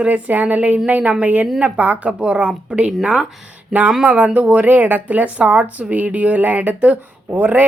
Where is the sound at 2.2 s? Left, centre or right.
Centre.